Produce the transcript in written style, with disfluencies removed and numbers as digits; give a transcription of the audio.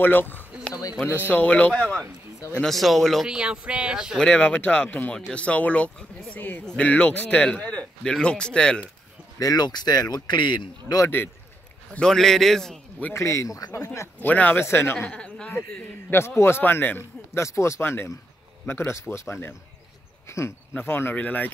We look. When you saw we look. You know saw we look. Clean and fresh. We never have to talk too much. You saw we look. The looks tell. The looks tell. The looks tell. We clean. Don't it? Don't ladies? We clean. We not have to say nothing. Just post on them. Just post on them. I could just post on them. No phone not really like.